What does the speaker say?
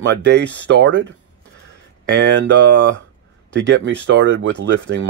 My day started and to get me started with lifting.